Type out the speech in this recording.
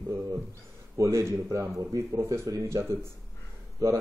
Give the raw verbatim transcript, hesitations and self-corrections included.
Colegii nu prea am vorbit, profesorii nici atât. Doar